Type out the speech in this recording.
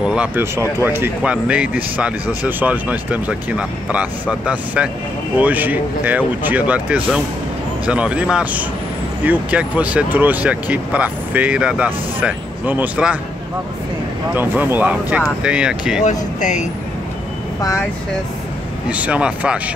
Olá pessoal, estou aqui com a Neide Salles Acessórios. Nós estamos aqui na Praça da Sé. Hoje é o Dia do Artesão, 19 de março. E o que é que você trouxe aqui para a Feira da Sé? Vamos mostrar? Vamos sim. Então vamos lá. O que é que tem aqui? Hoje tem faixas. Isso é uma faixa.